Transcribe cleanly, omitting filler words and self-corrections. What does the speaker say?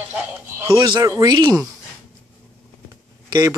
Who is that reading? Gabriel.